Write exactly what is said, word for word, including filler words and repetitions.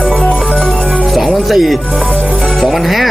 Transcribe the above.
สองพันสี่ สองพันห้า